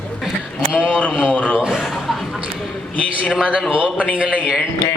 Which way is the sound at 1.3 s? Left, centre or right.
Centre.